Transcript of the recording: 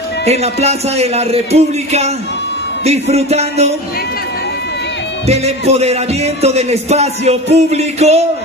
En la Plaza de la República, disfrutando del empoderamiento del espacio público.